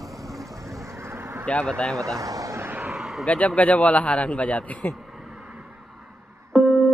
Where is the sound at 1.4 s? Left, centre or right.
Centre.